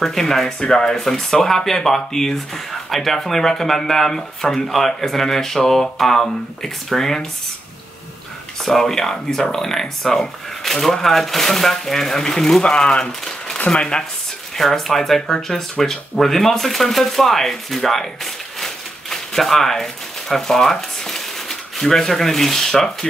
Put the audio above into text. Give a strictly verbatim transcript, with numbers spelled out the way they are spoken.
Freaking nice, you guys. I'm so happy I bought these. I definitely recommend them from uh, as an initial um, experience. So yeah, these are really nice. So I'll go ahead, put them back in, and we can move on to my next pair of slides I purchased, which were the most expensive slides, you guys, that I have bought. You guys are gonna be shook. You